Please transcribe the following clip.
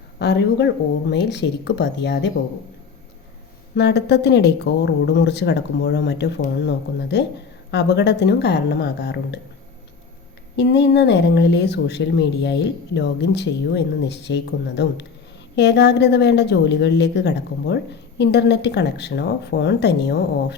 അറിവുകൾ ഓർമ്മയിൽ ശരിക്കു പതിയാതെ പോകും. നടത്തത്തിനിടയ്ക്കോ റോഡ് മുറിച്ച് കടക്കുമ്പോഴോ മറ്റോ ഫോൺ നോക്കുന്നത് അപകടത്തിനും കാരണമാകാറുണ്ട്. ഇന്ന ഇന്ന നേരങ്ങളിലെ സോഷ്യൽ മീഡിയയിൽ ലോഗിൻ ചെയ്യൂ എന്ന് നിശ്ചയിക്കുന്നതും ഏകാഗ്രത വേണ്ട ജോലികളിലേക്ക് കടക്കുമ്പോൾ ഇന്റർനെറ്റ് കണക്ഷനോ ഫോൺ തന്നെയോ ഓഫ്.